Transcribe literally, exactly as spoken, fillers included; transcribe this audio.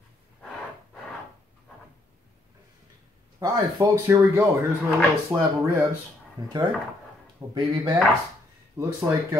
All right, folks, here we go. Here's my little slab of ribs, okay? Little baby backs. Looks like